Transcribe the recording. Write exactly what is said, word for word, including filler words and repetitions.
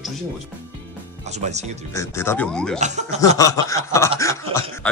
주시는 거죠? 아주 많이 챙겨드리고 네, 대답이 없는데요.